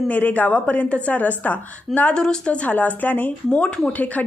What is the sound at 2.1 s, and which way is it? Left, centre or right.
Speech, centre.